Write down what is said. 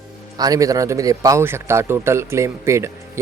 आणि मित्रांनो, तुम्ही ते पाहू शकता total claim paid.